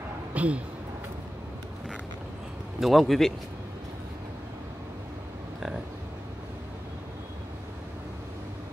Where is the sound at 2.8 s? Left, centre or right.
Centre.